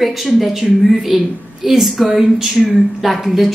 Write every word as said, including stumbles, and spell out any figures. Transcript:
Direction that you move in is going to like literally.